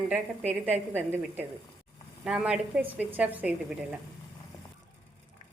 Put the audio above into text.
நன்றாக பெரிதாகி வந்துவிட்டது. நாம் அடுப்பை ஸ்விட்ச் ஆஃப் செய்து விடலாம்.